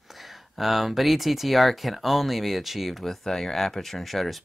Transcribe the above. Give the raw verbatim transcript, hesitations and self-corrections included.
Um, but E T T R can only be achieved with uh, your aperture and shutter speed.